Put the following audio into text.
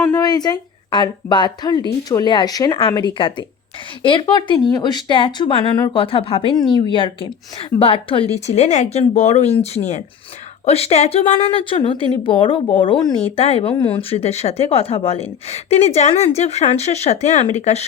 বন্ধ হয়ে যায় আর বার্থোল্ডি চলে আসেন আমেরিকাতে। এরপর তিনি ওই স্ট্যাচু বানানোর কথা ভাবেন নিউ ইয়র্কে। বার্থোল্ডি ছিলেন একজন বড় ইঞ্জিনিয়ার। ওই স্ট্যাচু বানানোর জন্য তিনি বড় বড় নেতা এবং মন্ত্রীদের সাথে কথা বলেন। তিনি জানান যে ফ্রান্সের সাথে আমেরিকার।